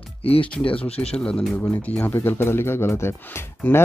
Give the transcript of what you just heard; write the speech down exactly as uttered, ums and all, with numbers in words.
East India association London में बनी थी, यहाँ पे कलकत्ता लिखा गलत है।